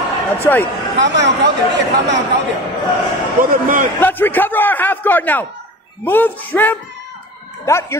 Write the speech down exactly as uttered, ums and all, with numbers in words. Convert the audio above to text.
That's right. Let's recover our half guard now. Move, shrimp. That you're.